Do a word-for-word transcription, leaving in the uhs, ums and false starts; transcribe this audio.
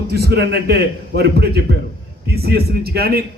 తీసుకురండి అంటే వారు ఇప్పుడే చెప్పారు. టీసీఎస్ నుంచి కానీ.